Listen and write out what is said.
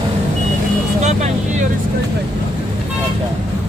उसका 35 और इसका भी 35। अच्छा।